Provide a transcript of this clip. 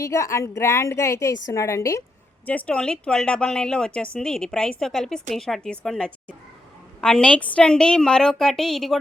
And గ్రాండ్గా అయితే ఇస్తున్నాడండి. Just only 1299లో వచ్చేస్తుంది ఇది. ప్రైస్తో కలిపి స్క్రీన్ షాట్ తీసుకొని నచ్చింది. అండ్ నెక్స్ట్ అండి మరొకటి, ఇది కూడా.